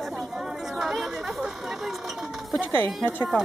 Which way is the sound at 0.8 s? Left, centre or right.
Centre.